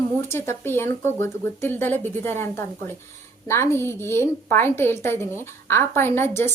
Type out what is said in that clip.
ಮೂರ್ಛೆ ತಪ್ಪಿ ಏನಕ್ಕೋ ಗೊತ್ತಿಲ್ದಲೇ ಬಿದ್ದಿದ್ದಾರೆ ಅಂತ ಅನ್ಕೊಳ್ಳಿ. ನಾನು ಈಗ ಏನು ಪಾಯಿಂಟ್ ಹೇಳ್ತಾ ಇದ್ದೀನಿ, ಆ ಪಾಯಿಂಟ್ನ ಜಸ್ಟ್.